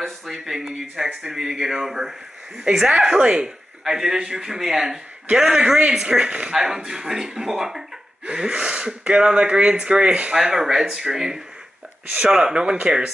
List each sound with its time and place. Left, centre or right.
0.3 s speech: centre
3.2 s speech: centre
6.5 s speech: centre
10.3 s speech: centre